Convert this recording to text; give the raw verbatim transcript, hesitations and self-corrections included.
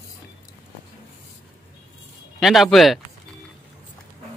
ஏன்டா அப்பு?